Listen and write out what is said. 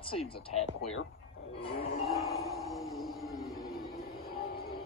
Seems a tad queer.